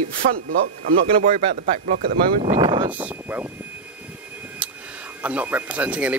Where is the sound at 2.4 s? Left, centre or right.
Centre.